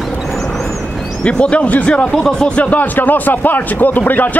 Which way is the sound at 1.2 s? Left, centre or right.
Left.